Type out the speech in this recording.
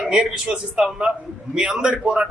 నేను విశ్వసిస్తా ఉన్నా. మీ అందరి పోరాటం.